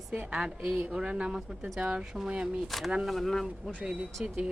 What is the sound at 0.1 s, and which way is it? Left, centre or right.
Speech, right.